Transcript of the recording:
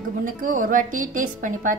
முன்னுக்கு ஒரு வாட்டி டேஸ்ட் பண்ணி பார்த்து.